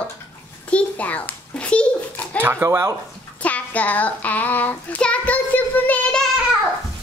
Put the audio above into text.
Teeth out. Teeth. Taco out? Taco out. Taco Superman out!